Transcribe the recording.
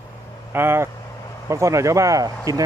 บางคนอาจจะว่ากิน